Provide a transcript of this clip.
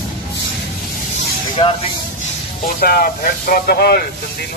Regarding po sa health protocol, sundin.